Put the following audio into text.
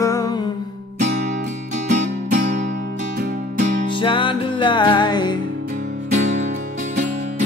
Shine the light.